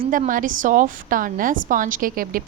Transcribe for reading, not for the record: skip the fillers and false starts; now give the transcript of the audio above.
இந்த மாதிரி சாஃப்டான ஸ்பாஞ்ச் கேக் எப்படி